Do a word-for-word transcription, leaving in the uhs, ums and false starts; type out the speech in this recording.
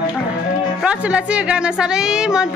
प्रचुलाई चाहिँ यो गाना साह्रै मन।